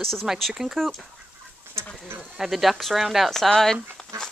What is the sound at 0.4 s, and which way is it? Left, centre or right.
Speech, centre.